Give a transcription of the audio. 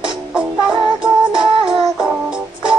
오빠하고 나하고.